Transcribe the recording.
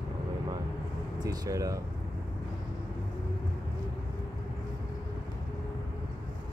I'll lay my t-shirt out.